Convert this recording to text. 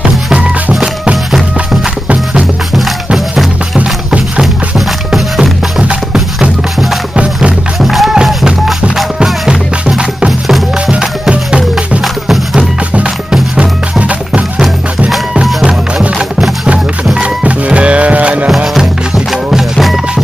Yeah, I know. You should go over there.